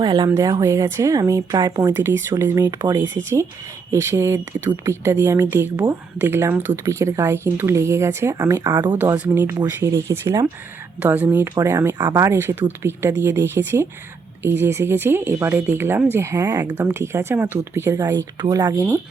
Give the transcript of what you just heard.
Alarm দেওয়া হয়ে গেছে। আমি প্রায় 35-40 মিনিট পর এসেছি। এসে টুথপিকটা দিয়ে আমি দেখলাম টুথপিকের গায়ে কিন্তু লেগে গেছে। আমি আরও 10 মিনিট বসিয়ে রেখেছিলাম। 10 মিনিট পরে আমি আবার এসে টুথপিকটা দিয়ে দেখেছি, এই যে এসে গেছি। এবারে দেখলাম যে হ্যাঁ, একদম ঠিক আছে, আমার টুথপিকের গায়ে একটুও লাগেনি।